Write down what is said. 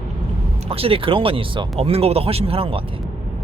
확실히 그런 건 있어. 없는 것보다 훨씬 편한 것 같아.